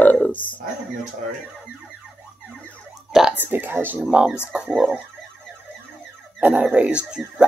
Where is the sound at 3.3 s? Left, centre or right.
Right.